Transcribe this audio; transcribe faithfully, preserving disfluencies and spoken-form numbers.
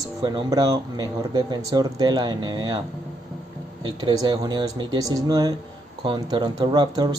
Fue nombrado mejor defensor de la N B A. El trece de junio de dos mil diecinueve, con Toronto Raptors.